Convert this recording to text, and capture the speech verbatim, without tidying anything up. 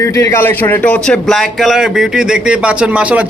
বিউটির collection, এটা হচ্ছে black কালারের বিউটি, দেখতেই পাচ্ছেন মাশাআল্লাহ।